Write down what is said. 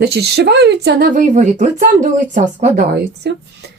Значить, зшиваються на виворіт, лицем до лиця складаються.